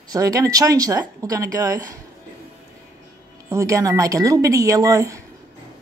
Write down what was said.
So we're going to change that. We're going to go, we're going to make a little bit of yellow.